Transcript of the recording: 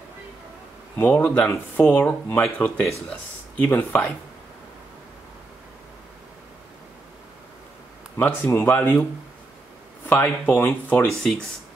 More than 4 microteslas, even 5. Maximum value 5.46